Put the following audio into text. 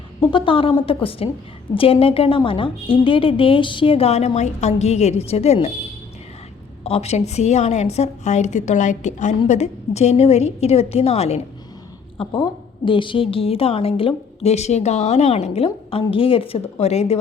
36-ാമത്തെ question, Jana Gana Mana ഇന്ത്യയുടെ ദേശീയ ഗാനമായി അംഗീകരിച്ചതെന്ന്? ഓപ്ഷൻ സി ആണ് ആൻസർ, 1950 ജനുവരി 24-ന്. അപ്പോൾ ദേശീയ ഗീതമാണെങ്കിലും ദേശീയ ഗാനമാണെങ്കിലും അംഗീകരിച്ചത് ഒരേ ദിവസം.